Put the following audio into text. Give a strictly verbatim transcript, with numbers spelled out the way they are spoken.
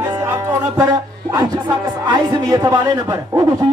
እንደዚህ አብጦ ነበረ። አንቀሳቀስ አይዝም እየተባለ ነበረ። Ukuthi.